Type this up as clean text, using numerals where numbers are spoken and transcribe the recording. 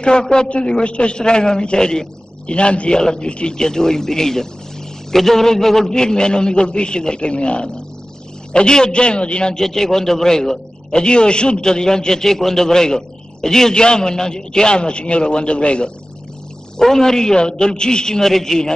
Che ho fatto di questa estrema miseria dinanzi alla giustizia tua infinita, che dovrebbe colpirmi e non mi colpisce perché mi ama. Ed io gemo dinanzi a te quando prego, ed io esulto dinanzi a te quando prego, ed io ti amo, Signore, quando prego. O Maria, dolcissima Regina,